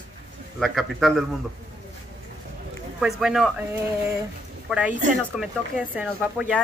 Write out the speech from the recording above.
La capital del mundo. Pues bueno, por ahí se nos comentó que se nos va a apoyar.